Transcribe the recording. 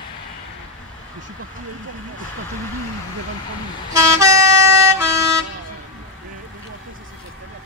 Je suis parti à midi, il disait 23 000. Mais bon, après, ça c'est.